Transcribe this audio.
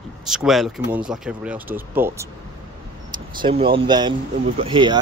square looking ones like everybody else does. But same on them, and we've got here.